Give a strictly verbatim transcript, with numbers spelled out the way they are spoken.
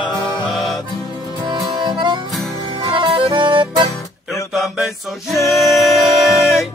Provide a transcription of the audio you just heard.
Eu também sou gente.